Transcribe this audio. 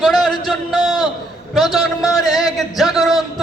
করার জন্য প্রজন্মের এক জাগরণ।